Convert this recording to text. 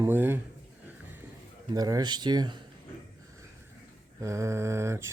Ми нарешті.